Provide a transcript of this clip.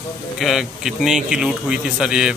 कितनी की लूट हुई थी सर ये?